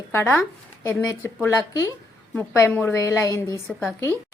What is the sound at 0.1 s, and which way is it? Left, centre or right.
Speech, left.